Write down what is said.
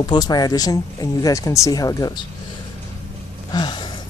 Post my audition and you guys can see how it goes.